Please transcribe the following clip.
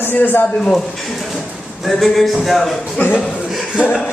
Sinasabi mo? Bebe girls daw.